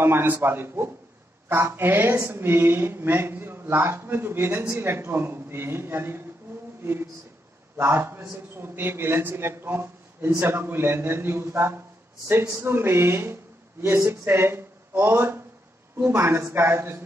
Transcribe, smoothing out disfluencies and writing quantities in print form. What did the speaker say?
Minus वाले को का एस में लास्ट में जो वैलेंसी इलेक्ट्रॉन होते हैं, यानी 2 8 6, लास्ट में 6 होते हैं वैलेंसी इलेक्ट्रॉन, इनसे हमें कोई लेन देन नहीं होता। 6 में ये 6 है और 2 माइनस का है, तो इसमें।